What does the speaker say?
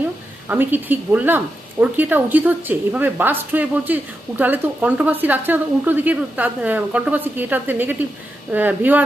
আমি কি ঠিক বললাম? ওর কি এটা উচিত হচ্ছে এভাবে বাস্ট হয়ে বলছে? তাহলে তো কন্ট্রোভার্সি রাখছে না, উল্টো দিকের কন্ট্রোভার্সি ক্রিয়েটারদের নেগেটিভ ভিউয়ার।